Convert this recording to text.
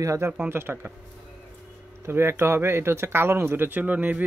2050 টাকা। তবে একটা হবে, এটা হচ্ছে কালোর মধ্যে, এটা ছিল নেভি।